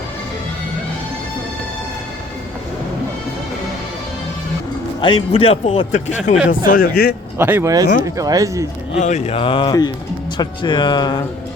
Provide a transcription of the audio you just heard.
아니, 우리 아빠가 어떻게 오셨어 여기? 아니 와야지, 와야지. 아야, 철수야.